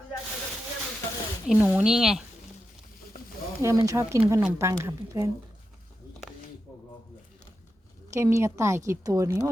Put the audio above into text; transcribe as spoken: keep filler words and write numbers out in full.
ไอ้หนูนี่ไง เออมันชอบกินขนมปังค่ะเพื่อนๆแกมีกระต่ายกี่ตัวนี้